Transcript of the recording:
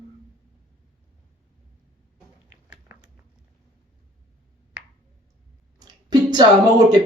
피자 먹을게.